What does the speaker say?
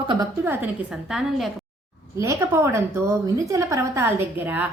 ఒక భక్తుడు అతనికి సంతానం లేకపోవడంతో వింధ్యాచల పర్వతాల దగ్గర.